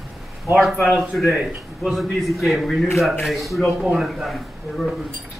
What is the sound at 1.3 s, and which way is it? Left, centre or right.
Speech, right.